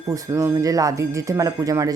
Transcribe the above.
म्हणजे लादी जिथे मला पूजा मांडायची.